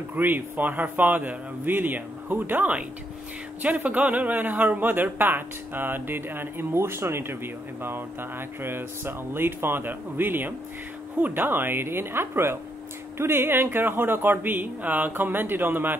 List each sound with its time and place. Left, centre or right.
0.1 s a man's voice: right